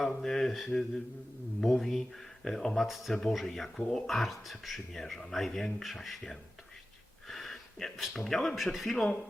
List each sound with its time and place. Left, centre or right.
0.0 s mantra: centre
1.6 s speech: centre
7.3 s a sound: centre
7.9 s speech: centre